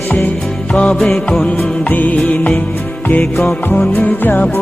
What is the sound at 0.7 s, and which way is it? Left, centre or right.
Music, left.